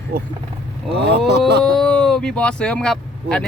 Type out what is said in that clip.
โอ้ มีบอเสริมครับอัน